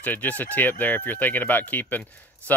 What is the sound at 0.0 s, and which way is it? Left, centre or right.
Speech, left.